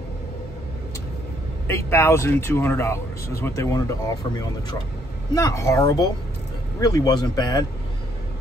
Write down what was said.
$8,200 is what they wanted to offer me on the truck. Not horrible. It really wasn't bad.